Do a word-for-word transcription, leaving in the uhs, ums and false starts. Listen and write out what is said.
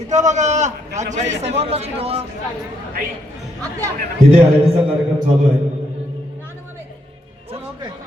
इथं बघा आजी, समोर लक्ष ठेवा. इथे हळदीचा कार्यक्रम चालू आहे. चल, ओके.